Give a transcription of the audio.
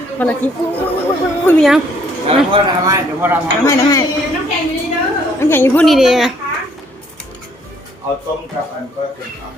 คนละคลิปอุ้ยอุ้ยอุ้ยอุ้ยมียัง เดี๋ยวพ่อทำให้เดี๋ยวพ่อทำให้ ทำให้ทำให้ น้ำแข็งอยู่นี่เด้อ น้ำแข็งอยู่พูดนี่ดี เอาต้มกับอันก็เป็นครับ